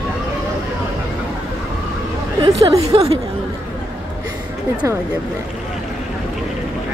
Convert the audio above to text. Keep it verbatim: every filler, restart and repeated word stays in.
それはやん。で、超やべ。